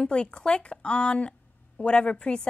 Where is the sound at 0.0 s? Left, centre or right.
Left.